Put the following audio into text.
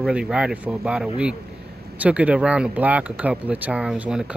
Really ride it for about a week. Took it around the block a couple of times, went a